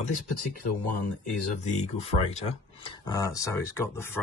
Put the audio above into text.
This particular one is of the Eagle Freighter, so it's got the